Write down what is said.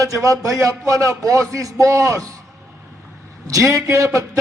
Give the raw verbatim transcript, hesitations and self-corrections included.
જવાબ ભાઈ આપવાના. Boss is boss. જે કે બધા.